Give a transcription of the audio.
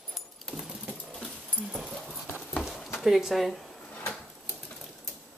It's pretty exciting.